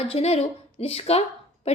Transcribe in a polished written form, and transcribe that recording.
ಜನರು.